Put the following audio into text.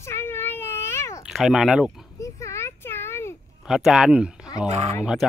จันทร์มาแล้ว ใครมานะลูก พี่พระจันทร์ พระจันทร์อ๋อพระจันทร์